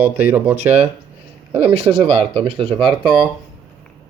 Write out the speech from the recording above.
Tej robocie, ale myślę, że warto. Myślę, że warto.